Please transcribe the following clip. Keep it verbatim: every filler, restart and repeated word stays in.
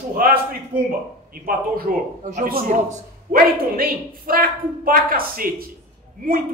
Churrasco e pumba, empatou o jogo. É o Absurdo. O Wellington Nem, fraco pra cacete. Muito.